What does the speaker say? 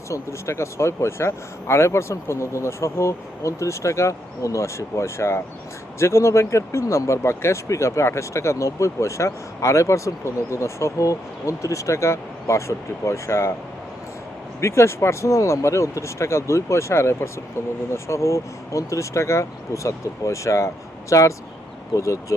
29 টাকা 6 পয়সা, 2.5% প্রণোদনা সহ 29 টাকা 79 পয়সা। যে কোনো ব্যাংকের পিন নাম্বার বা ক্যাশ পিক আপে 28 টাকা 90 পয়সা, 2.5% প্রণোদনা সহ 29 টাকা 62 পয়সা। বিকাশ পার্সোনাল নাম্বারে 29 টাকা 2 পয়সা, 2.5% প্রণোদনা সহ 29 টাকা 75 পয়সা। চার্জ প্রযোজ্য।